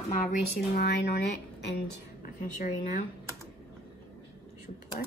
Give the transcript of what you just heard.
My racing line on it, and I can show you now. Should play.